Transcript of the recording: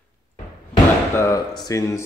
But since